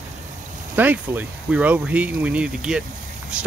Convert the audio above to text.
Thankfully, we were overheating. We needed to get